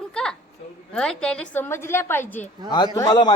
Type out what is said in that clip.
का? होय, त्याला समजल्या पाहिजे. आज तुम्हाला.